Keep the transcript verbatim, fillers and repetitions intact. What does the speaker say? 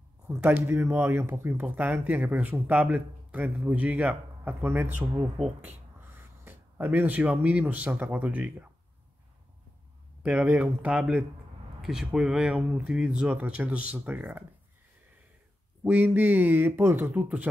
Con tagli di memoria un po' più importanti, anche perché su un tablet trentadue giga attualmente sono proprio pochi, almeno ci va un minimo sessantaquattro giga per avere un tablet che ci può avere un utilizzo a trecentosessanta gradi. Quindi poi oltretutto c'è